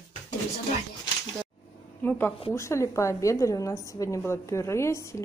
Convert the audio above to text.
Мы покушали, пообедали. У нас сегодня было пюре,